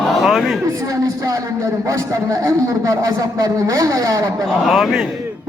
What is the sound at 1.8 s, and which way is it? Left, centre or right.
A man's voice, right.